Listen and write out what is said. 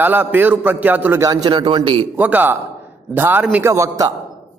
చాలా పేరు ప్రఖ్యాతులు గాంచినటువంటి ఒక ధార్మిక వక్త.